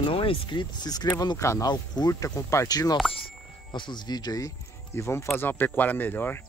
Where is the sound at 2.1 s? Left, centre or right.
Left.